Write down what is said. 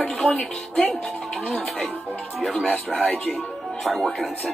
Going extinct. Hey, if you ever master hygiene, try working on.